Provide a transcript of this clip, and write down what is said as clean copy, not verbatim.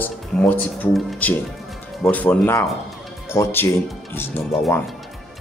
Multiple chain, but for now, KuChain is number one.